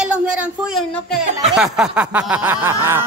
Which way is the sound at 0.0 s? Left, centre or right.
Centre.